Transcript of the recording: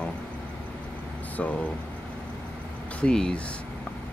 So please.